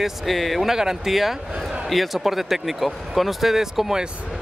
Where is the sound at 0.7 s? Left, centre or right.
Centre.